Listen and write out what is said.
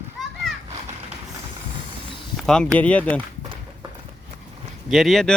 Tam geriye dön. Geriye dön.